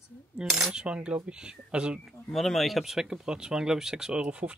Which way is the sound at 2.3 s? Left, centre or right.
Centre.